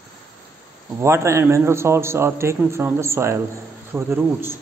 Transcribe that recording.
Water and mineral salts are taken from the soil through the roots.